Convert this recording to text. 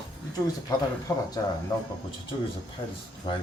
이쪽에서 바닥을 파봤자 안 나올 것 같고 저쪽에서 파야 들어와야.